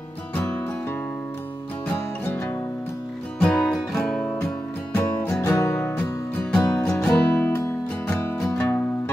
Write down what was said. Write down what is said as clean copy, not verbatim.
(no speech)